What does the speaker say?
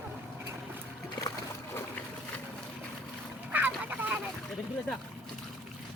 বেশি দূরে।